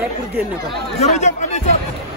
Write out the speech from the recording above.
Pour génne ko. Jërëjëf Ami Top.